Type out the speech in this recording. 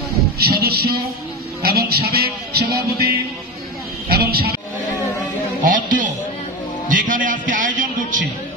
সদস্য এবং সাবেক সভাপতি এবং অদ্য যেখানে আজকে আয়োজন করছি।